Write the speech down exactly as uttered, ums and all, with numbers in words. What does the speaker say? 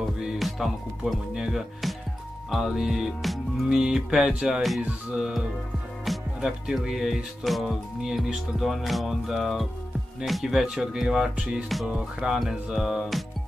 I stalno kupujem od njega, ali ni Peđa iz uh, Reptilije isto nije ništa doneo, onda neki veći odgajivači isto hrane za.